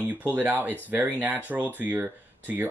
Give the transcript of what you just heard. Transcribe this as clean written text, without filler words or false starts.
When you pull it out, it's very natural to your